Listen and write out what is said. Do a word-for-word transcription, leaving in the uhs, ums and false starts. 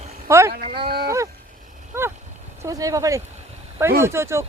헐! 헐! 헐! 저거 좀 해봐, 빨리. 빨리 저, 저, 저.